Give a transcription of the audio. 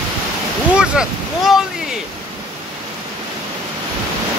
Ужас! Молнии!